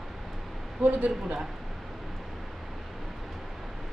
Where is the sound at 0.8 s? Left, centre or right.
Right.